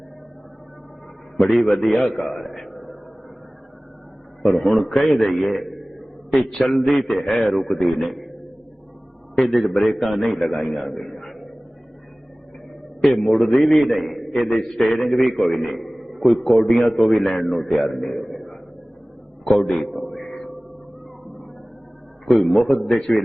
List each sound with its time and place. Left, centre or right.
1.5 s a man's voice: centre
4.4 s a man's voice: centre
10.8 s a sound: centre
13.0 s a man's voice: centre
19.5 s a sound: centre
22.4 s a man's voice: centre